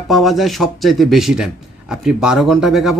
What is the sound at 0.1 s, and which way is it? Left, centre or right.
Speech, centre.